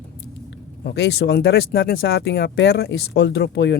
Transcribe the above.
Okay, so ang the rest natin sa ating pair is all draw po yun.